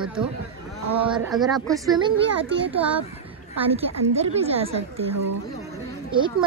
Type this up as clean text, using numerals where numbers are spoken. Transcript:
तो। और अगर आपको स्विमिंग भी आती है तो आप पानी के अंदर भी जा सकते हो। एक।